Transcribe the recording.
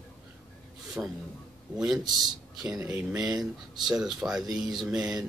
From whence can a man satisfy these men?